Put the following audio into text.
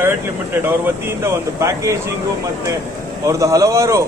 Private limited ಅವ್ರ ವತಿಯಿಂದ ಒಂದು ಪ್ಯಾಕೇಜಿಂಗು ಮತ್ತೆ ಅವ್ರದ್ದು ಹಲವಾರು.